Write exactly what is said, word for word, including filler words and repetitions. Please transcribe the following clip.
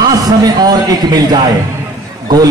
हमें और एक मिल जाए। गोल।